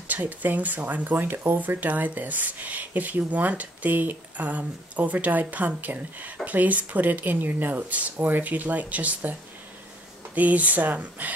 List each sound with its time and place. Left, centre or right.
0.1 s speech: right
1.7 s speech: right